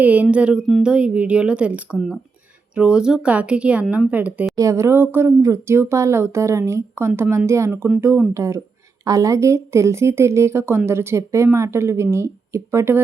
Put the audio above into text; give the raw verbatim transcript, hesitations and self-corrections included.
ఏం జరుగుతుందో ఈ వీడియోలో తెలుసుకుందాం. రోజు కాకికి అన్నం పెడితే ఎవరో ఒకరు మృత్యుపాలవుతారని కొంతమంది అనుకుంటూ ఉంటారు. అలాగే తెలిసి తెలియక కొందరు చెప్పే మాటలు విని ఇప్పటి.